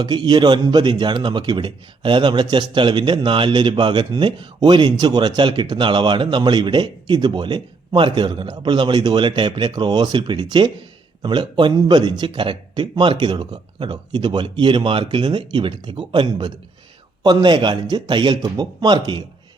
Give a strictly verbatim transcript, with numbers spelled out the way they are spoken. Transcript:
നമുക്ക് ഈ ഒരു ഒൻപത് ഇഞ്ചാണ് നമുക്കിവിടെ, അതായത് നമ്മുടെ ചെസ്റ്റ് അളവിന്റെ നാലിലൊരു ഭാഗത്ത് നിന്ന് ഒരു ഇഞ്ച് കുറച്ചാൽ കിട്ടുന്ന അളവാണ് നമ്മളിവിടെ ഇതുപോലെ മാർക്ക് ചെയ്ത് കൊടുക്കുന്നത്. അപ്പോൾ നമ്മൾ ഇതുപോലെ ടേപ്പിനെ ക്രോസിൽ പിടിച്ച് നമ്മൾ ഒൻപത് inch correct mark ചെയ്ത് കൊടുക്കുക കേട്ടോ. ഇതുപോലെ ഈ ഒരു മാർക്കിൽ നിന്ന് ഇവിടത്തേക്ക് ഒൻപത്, ഒന്നേകാലിഞ്ച് തയ്യൽ തുമ്പും മാർക്ക് ചെയ്യുക.